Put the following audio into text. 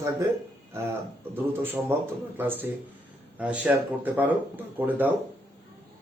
থাকবে। দ্রুত সম্ভব তোমরা ক্লাসটি শেয়ার করতে পারো বা করে দাও।